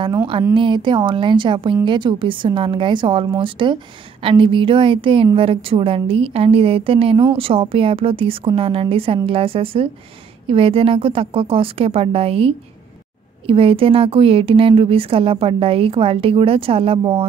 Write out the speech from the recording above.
అన్నీ అయితే ఆన్లైన్ షాపింగే చూపిస్తున్నాను guys almost. And ఈ వీడియో అయితే ఎండ్ వరకు చూడండి. అండ్ ఇదైతే నేను షాపీ యాప్లో తీసుకున్నానండి సన్ గ్లాసెస్. ఇవైతే నాకు తక్కువ కాస్ట్కే పడ్డాయి. ఇవైతే నాకు 89 రూపీస్ కల్లా పడ్డాయి. క్వాలిటీ కూడా చాలా బాగుంది.